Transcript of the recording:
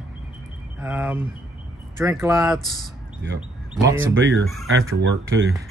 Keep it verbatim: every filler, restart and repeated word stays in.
Um, drink lots. Yep. Lots and of beer after work too.